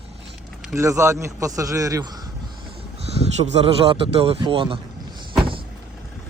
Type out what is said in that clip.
Для задніх пасажирів, щоб заряджати телефона.